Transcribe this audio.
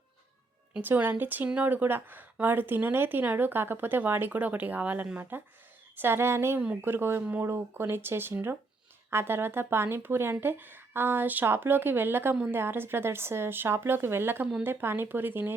చూడండి చిన్నోడు కూడా వాడు తిననే తినడు, కాకపోతే వాడికి కూడా ఒకటి కావాలన్నమాట. సరే అని ముగ్గురు మూడు కొనిచ్చేసిండ్రు. ఆ తర్వాత పానీపూరి అంటే షాప్లోకి వెళ్ళక ముందే, ఆర్ఎస్ బ్రదర్స్ షాప్లోకి వెళ్ళక ముందే పానీపూరి తినే.